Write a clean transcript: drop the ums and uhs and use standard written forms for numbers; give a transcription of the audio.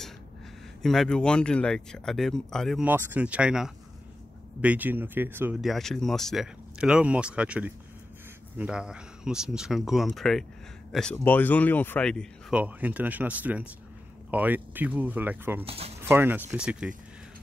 You might be wondering, like, are there mosques in China, Beijing? Okay, so there are actually mosques there. A lot of mosques actually, and Muslims can go and pray. But it's only on Friday for international students or people like from foreigners basically.